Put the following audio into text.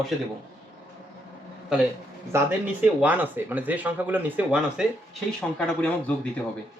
বসে দেব। তাহলে যাদের নিচে 1 আছে, মানে যে সংখ্যাগুলোর নিচে 1 আছে সেই সংখ্যাটা করে আমাকে যোগ দিতে হবে।